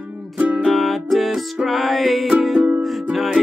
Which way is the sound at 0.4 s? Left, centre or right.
Right.